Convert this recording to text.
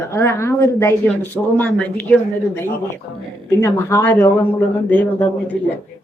അത് ആ ഒരു ധൈര്യമാണ്, സുഖമായി മരിക്കുമെന്നൊരു ധൈര്യം. പിന്നെ മഹാരോഗങ്ങളൊന്നും ദൈവം തന്നിട്ടില്ല.